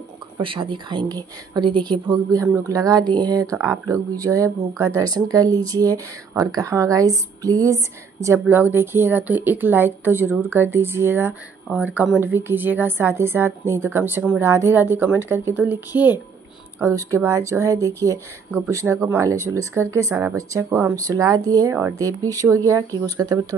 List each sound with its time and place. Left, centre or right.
0.4 s a woman's voice: right
16.8 s a woman's voice: centre